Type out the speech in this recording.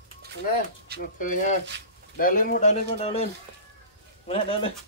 ណា ឃើញហើយ ដើរលឿនមក ដើរលឿនមក ដើរលឿនមក ដើរលឿន។